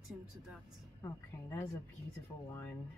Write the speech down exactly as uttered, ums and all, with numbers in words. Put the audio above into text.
To that. Okay, that's a beautiful one.